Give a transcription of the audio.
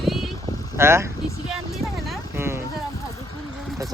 हा? पिशवी आणली ना ना, जरा भाजी.